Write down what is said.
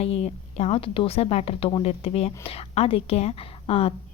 ಯಾವುದು ದೋಸೆ ಬ್ಯಾಟರ್ ತೊಗೊಂಡಿರ್ತೀವಿ ಅದಕ್ಕೆ.